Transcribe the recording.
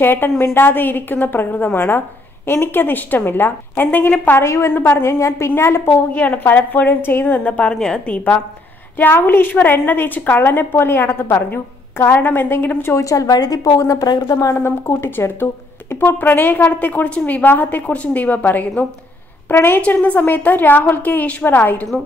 ചേട്ടൻ മിണ്ടാതെ ഇരിക്കുന്ന പ്രകൃതമാണ്, എനിക്കത് ഇഷ്ടമില്ല. എന്തെങ്കിലും പറയൂ എന്ന് പറഞ്ഞ് ഞാൻ പിന്നാലെ പോവുകയാണ് പലപ്പോഴും ചെയ്യുന്നതെന്ന് പറഞ്ഞ് ദീപ. രാഹുൽ ഈശ്വർ എണ്ണ തേച്ച് കള്ളനെ പോലെയാണെന്ന് പറഞ്ഞു. കാരണം എന്തെങ്കിലും ചോദിച്ചാൽ വഴുതി പോകുന്ന പ്രകൃതമാണെന്നും കൂട്ടിച്ചേർത്തു. ഇപ്പോൾ പ്രണയകാലത്തെക്കുറിച്ചും വിവാഹത്തെക്കുറിച്ചും ദീപ പറയുന്നു. പ്രണയിച്ചിരുന്ന സമയത്ത് രാഹുൽ കെ ഈശ്വർ ആയിരുന്നു.